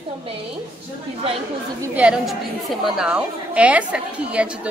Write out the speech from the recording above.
Também, que já inclusive vieram de brinde semanal. Essa aqui é de